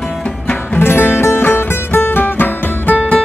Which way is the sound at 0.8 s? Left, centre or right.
Left.